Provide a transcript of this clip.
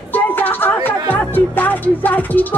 Seja a sagacidade, já que